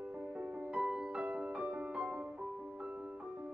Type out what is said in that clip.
(no speech)